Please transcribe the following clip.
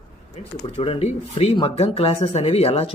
Friends, ఇప్పుడు చూడండి, free మగ్గం క్లాసెస్ అనేవి ఎలా.